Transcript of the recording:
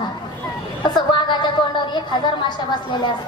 असं वाघाच्या तोंडावर 1000 माशा बसलेल्या असतात.